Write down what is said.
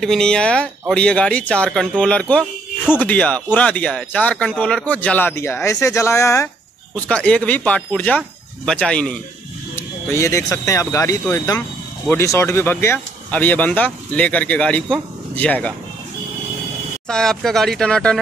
भी नहीं आया और ये गाड़ी 4 कंट्रोलर को फूक दिया, उड़ा दिया है, 4 कंट्रोलर को जला दिया है। ऐसे जलाया है उसका एक भी पार्ट पुर्जा बचा ही नहीं। तो ये देख सकते हैं अब गाड़ी तो एकदम बॉडी शॉट भी भग गया। अब ये बंदा ले करके गाड़ी को जाएगा। ऐसा है आपका गाड़ी टनाटन।